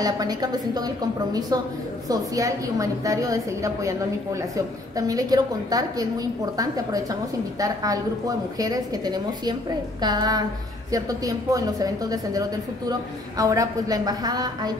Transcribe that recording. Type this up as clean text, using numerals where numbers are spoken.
Alapaneca me siento en el compromiso social y humanitario de seguir apoyando a mi población. También le quiero contar que es muy importante, aprovechamos invitar al grupo de mujeres que tenemos siempre, cada cierto tiempo en los eventos de Senderos del Futuro. Ahora pues la embajada ha hecho